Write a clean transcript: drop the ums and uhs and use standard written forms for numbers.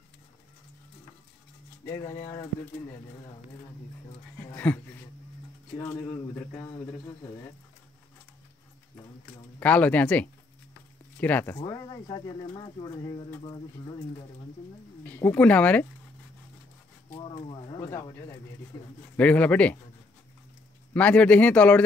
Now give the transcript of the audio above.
कालो त्यहाँ चाहिँ कि रातो? कुन ठाउँमा रे? भेडी खोलापट्टि? माथिबाट देखिने तलबाट।